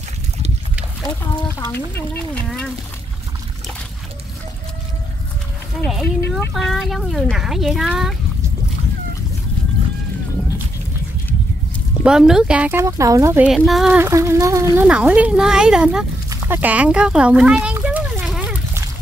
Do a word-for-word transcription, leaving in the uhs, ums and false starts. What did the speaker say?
Để coi còn nước không cả nhà. Nó đẻ dưới nước á, giống như nãy vậy đó. Bơm nước ra cái bắt đầu nó bị nó nó nó nổi, nó ấy lên đó, nó cạn cái bắt đầu mình. Đang trứng rồi nè.